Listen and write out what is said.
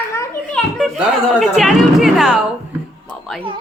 দাঁড়া দাঁড়া। ওকে চেয়ারে উঠিয়ে দাও বাবা।